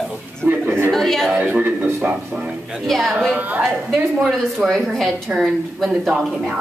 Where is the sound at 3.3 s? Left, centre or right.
Right.